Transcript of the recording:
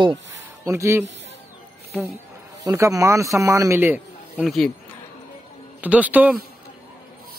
उनका मान सम्मान मिले उनकी। तो दोस्तों।